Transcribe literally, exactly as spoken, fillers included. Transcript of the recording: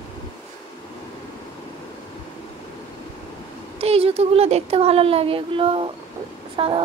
তো এই জুতোগুলো দেখতে ভালো লাগে, এগুলো সাধারণত।